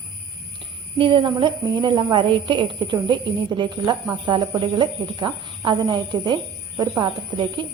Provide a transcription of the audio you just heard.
ഇനി ഇത് നമ്മൾ മീനെല്ലാം വരയിട്ട് എടുത്തിട്ടുണ്ട്. ഇനി ഇതിലേക്കുള്ള മസാലപ്പൊടികൾ എടുക്കാം. അതിനായിട്ടിത് ഒരു പാത്രത്തിലേക്ക്